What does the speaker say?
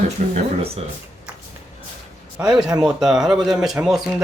배불렀어. 아이고, 잘 먹었다. 할아버지 할머니 잘 먹었습니다.